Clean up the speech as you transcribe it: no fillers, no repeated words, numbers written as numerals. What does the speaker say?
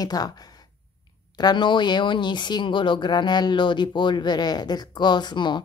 Tra noi e ogni singolo granello di polvere del cosmo.